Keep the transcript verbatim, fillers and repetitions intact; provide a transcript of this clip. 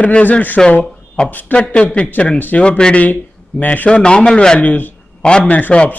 Results show obstructive picture in C O P D, may show normal values or may show